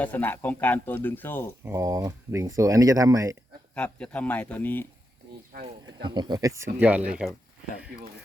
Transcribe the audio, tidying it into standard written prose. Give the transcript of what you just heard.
ลักษณะของการตัวดึงโซ่ อ๋อดึงโซ่อันนี้จะทำใหม่ ครับจะทำใหม่ตัวนี้ มีช่างประจำ สุดยอดเลยครับ พี่วง